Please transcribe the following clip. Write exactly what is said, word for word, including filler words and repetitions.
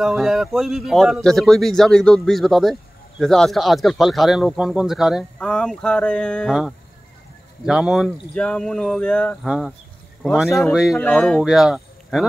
हो जाएगा, कोई भी बीज। और जैसे कोई भी एग्जाम एक दो बीज बता दे, जैसे आजकल आजकल फल खा रहे हैं लोग, कौन कौन से खा रहे हैं? आम खा रहे हैं, हाँ, जामुन, जामुन हो गया, हाँ, खुमानी हो गई, और हो गया, है ना।